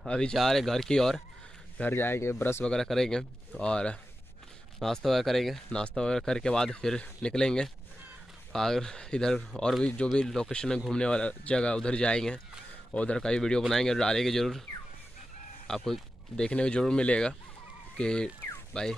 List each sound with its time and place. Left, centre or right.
0.0 s speech: centre
0.3 s speech: centre
1.9 s speech: left
2.6 s speech: centre
4.7 s speech: centre
5.7 s speech: centre
7.0 s speech: left; by 14.6 s centre
15.6 s speech: centre
16.4 s speech: centre